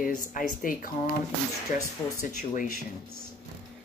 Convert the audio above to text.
Is I stay calm in stressful situations.